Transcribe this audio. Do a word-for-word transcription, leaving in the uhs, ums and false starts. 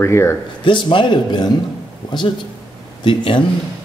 Here. This might have been, was it the end?